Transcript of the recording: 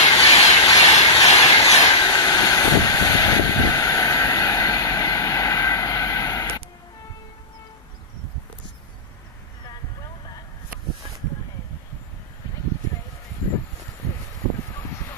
(no speech)